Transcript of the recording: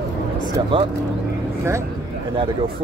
Step up. Okay. And now to go